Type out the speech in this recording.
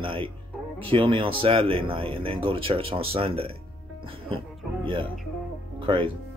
Night, kill me on Saturday night, and then go to church on Sunday. Yeah, crazy.